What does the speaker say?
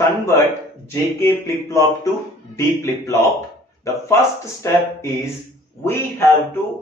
Convert JK flip-flop to D flip-flop. The first step is we have to